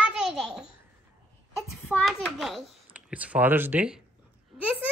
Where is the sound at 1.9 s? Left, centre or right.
Centre.